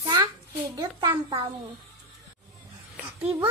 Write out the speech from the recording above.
Hidup tanpamu. Tapi